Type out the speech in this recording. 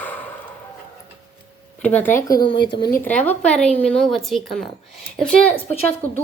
Ребята, як ви думаєте, мені треба переіменувати свій канал? Я взагалі спочатку.